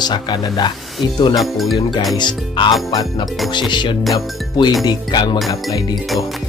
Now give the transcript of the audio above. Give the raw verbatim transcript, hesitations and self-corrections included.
Sa Canada. Ito na po yun, guys, apat na posisyon na pwede kang mag-apply dito.